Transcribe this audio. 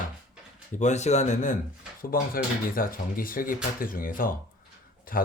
이번 시간에는 소방설비기사 전기 실기 파트 중에서